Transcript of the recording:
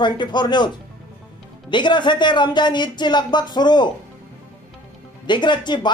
24 news. Digras येथे रमजान ईदची लगबग सुरू. दिग्रसची.